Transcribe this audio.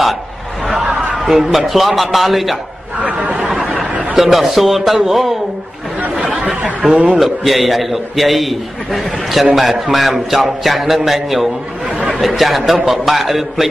អត់បើធ្លាប់អត់ដល់ទេចាទៅដល់សួរទៅអូលោកយាយហើយលោកយាយចឹងបាទអាត្មាមិនចង់ចាស់ហ្នឹងណាញោមតែចាស់ទៅពិបាករឿងភ្លេច។